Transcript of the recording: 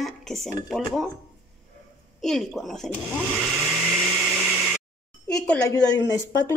Que sea en polvo. Y licuamos de nuevo. Y con la ayuda de una espátula.